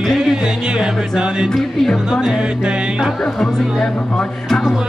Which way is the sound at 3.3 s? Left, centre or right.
Centre.